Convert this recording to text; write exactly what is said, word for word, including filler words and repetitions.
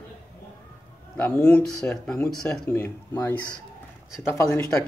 Dá muito certo, mas muito certo mesmo. Mas você tá fazendo isso aqui.